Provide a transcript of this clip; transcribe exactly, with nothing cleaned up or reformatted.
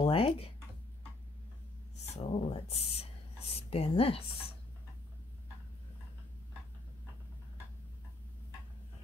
Egg. So let's spin this.